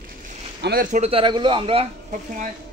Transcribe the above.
আমাদের ছোটো চারাগুলো আমরা সবসময়।